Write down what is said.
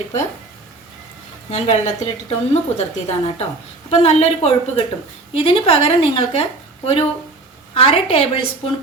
ഞാൻ വെള്ളത്തിലിട്ടിട്ടൊന്ന് കുതിർത്തിയതാണ് കേട്ടോ. അപ്പം നല്ലൊരു കൊഴുപ്പ് കിട്ടും. ഇതിന് പകരം നിങ്ങൾക്ക് ഒരു 1/2 ടേബിൾ സ്പൂൺ.